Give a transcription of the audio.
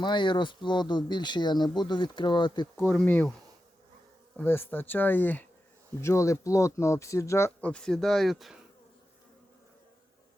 Має розплоду, більше я не буду відкривати. Кормів вистачає. Бджоли плотно обсідають.